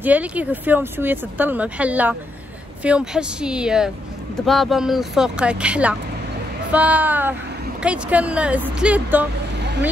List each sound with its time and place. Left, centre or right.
0.0 s speech: centre
9.6 s vehicle: right